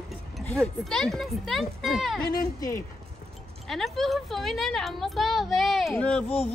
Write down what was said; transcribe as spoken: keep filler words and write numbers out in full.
استنى استنى. مين انت؟ أنا فوفو. مين أنا؟ عم صابر. أنا فوفو.